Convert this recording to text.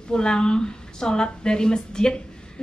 Pulang sholat dari masjid.